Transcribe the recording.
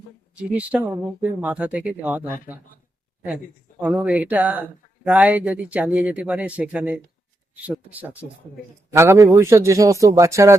জিনিসটা অনুপের মাথা থেকে যাওয়া দরকার। হ্যাঁ, অনুপ এটা প্রায় যদি চালিয়ে যেতে পারে সেখানে সত্যি সাকসেসফুল। আগামী ভবিষ্যৎ যে সমস্ত বাচ্চারা।